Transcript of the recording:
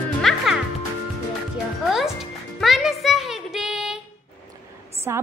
Maka with your host Manasa Hegde.